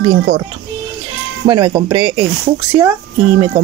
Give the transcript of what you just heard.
Bien corto. Bueno, me compré en fucsia y me